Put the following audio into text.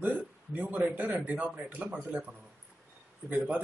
Numerator and டினாமினேட்டரில் multiply பண்ணணும். இப்போ இதை.